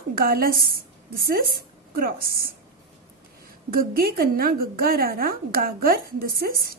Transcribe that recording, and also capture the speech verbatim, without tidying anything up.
Galas, this is cross. Gagge Kanna Gagga Rara Gagar, this is.